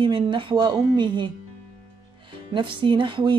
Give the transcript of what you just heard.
نحو أمه، نفسي نحوي.